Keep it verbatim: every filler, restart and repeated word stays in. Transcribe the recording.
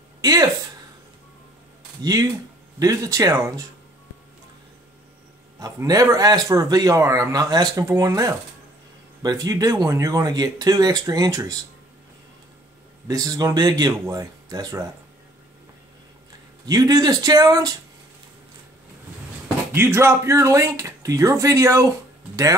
If you do the challenge, I've never asked for a V R, and I'm not asking for one now. But if you do one, you're gonna get two extra entries. This is gonna be a giveaway. That's right. You do this challenge, you drop your link to your video down.